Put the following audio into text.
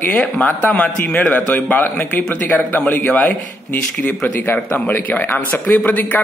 એ માતામાંથી મેળવે તો એ બાળકને કઈ પ્રતિકારકતા મળી કહેવાય? નિષ્ક્રિય પ્રતિકારકતા મળી કહેવાય. આમ સક્રિય પ્રતિકાર.